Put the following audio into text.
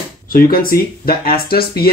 So you can see the Aster's